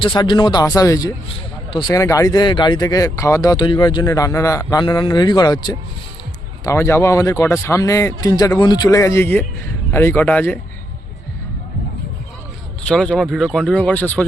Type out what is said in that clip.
60 জনের মতো আসা হয়েছে। তো সেখানে গাড়ি থেকে খাবার দাবার তৈরি করার জন্য রান্না রান্না রেডি করা হচ্ছে। তো আমরা যাবো, আমাদের কটা সামনে 3-4টে বন্ধু চলে গেছে এগিয়ে, আর এই কটা আছে। চলো চলো, ভিডিও কন্টিনিউ করো শেষ পর্যন্ত।